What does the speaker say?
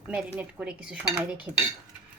Marinate করে কিছু সময় রেখে দিই।